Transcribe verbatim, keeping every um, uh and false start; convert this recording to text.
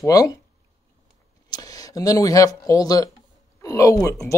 Well. And then we have all the low